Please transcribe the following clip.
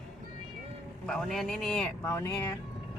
เบาแน่นี่นี่เบาแน่